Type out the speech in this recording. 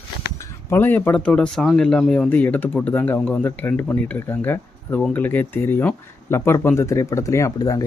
பழைய படத்தோட சாங் எல்லாமே வந்து எடுத்து போட்டு தாங்க அவங்க வந்து ட்ரெண்ட் பண்ணிகிட்டு இருக்காங்க. அது உங்களுக்கே தெரியும். லப்பர் பந்து திரைப்படத்துலேயும் அப்படி தாங்க.